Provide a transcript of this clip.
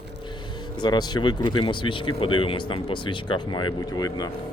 Зараз ще викрутимо свічки, подивимось, там по свічках має бути видно.